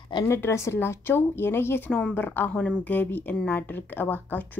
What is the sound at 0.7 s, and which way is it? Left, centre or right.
A woman's voice, left.